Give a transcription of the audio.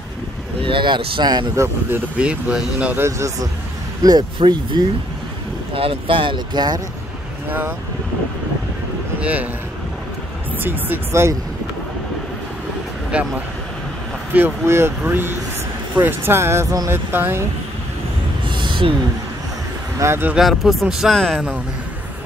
Yeah, I gotta shine it up a little bit, but you know, that's just a little preview. I done finally got it, you know. Yeah, T680. Got my fifth wheel grease, fresh tires on that thing. Shoot. Now I just gotta put some shine on it.